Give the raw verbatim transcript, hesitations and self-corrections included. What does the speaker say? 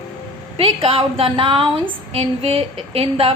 Pick out the nouns in, in the